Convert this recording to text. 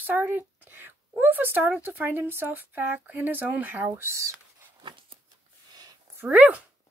Wolf was startled to find himself back in his own house. Phew!